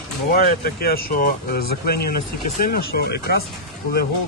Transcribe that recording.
Буває таке, що заклинює настільки сильно, що якраз коли.